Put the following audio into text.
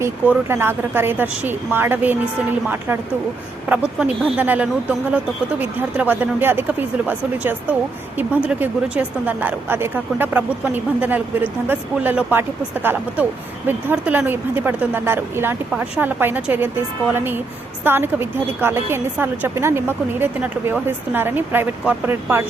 కోరుట్ల నగర కార్యదర్శి మాడవేని సునీల్ మాట్లాడుతూ ప్రభుత్వ నిబంధనలను తుంగలో తొక్కుతూ విద్యార్థుల వద్ద నుండి అధిక ఫీజులు వసూలు చేస్తూ ఇబ్బందులకు గురి చేస్తుందన్నారు. అదే కాకుండా ప్రభుత్వ నిబంధనలకు విరుద్ధంగా స్కూళ్లలో పాఠ్యపుస్తకాలు అమ్ముతూ విద్యార్థులను ఇబ్బంది పడుతుందన్నారు. ఇలాంటి పాఠశాలపైన చర్యలు తీసుకోవాలని స్థానిక విద్యాధికారులకి ఎన్నిసార్లు చెప్పినా నిమ్మకు నీరెత్తినట్లు వ్యవహరిస్తున్నారని, ప్రైవేట్ కార్పొరేట్.